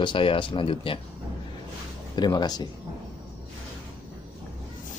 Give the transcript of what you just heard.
Saya selanjutnya. Terima kasih.